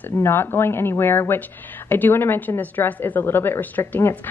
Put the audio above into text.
Not going anywhere, which I do want to mention this dress is a little bit restricting. It's